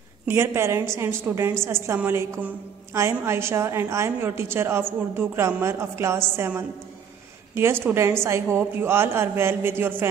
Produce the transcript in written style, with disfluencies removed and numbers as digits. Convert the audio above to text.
Dear parents and students, Assalamu alaikum. I am Aisha and I am your teacher of Urdu grammar of class 7th. Dear students, I hope you all are well with your family.